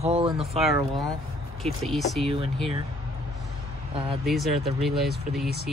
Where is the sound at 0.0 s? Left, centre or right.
Centre.